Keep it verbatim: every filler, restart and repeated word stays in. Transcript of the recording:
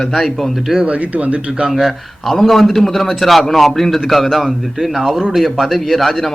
தான் இப்போ வந்துட்டு வகித்து வந்துட்டு இருக்காங்க. அவங்க வந்துட்டு முதலமைச்சர் ஆகணும் அப்படின்றதுக்காக தான் வந்துட்டு நான் அவருடைய பதவியை ராஜினாமா.